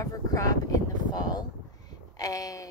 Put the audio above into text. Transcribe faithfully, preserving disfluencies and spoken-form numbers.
Cover crop in the fall, and